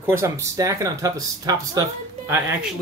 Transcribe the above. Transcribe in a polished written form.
Of course, I'm stacking on top of stuff I actually